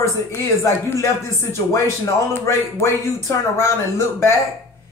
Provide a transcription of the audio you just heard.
Person is like you left this situation. The only way you turn around and look back